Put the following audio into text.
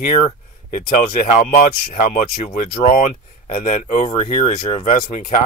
Here, it tells you how much you've withdrawn, and then over here is your investment.